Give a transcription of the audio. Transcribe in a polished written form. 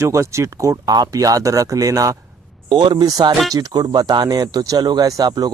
का cheat code आप याद रख लेना, और भी सारे चीट कोड बताने हैं। तो चलो गाइस आप लोग।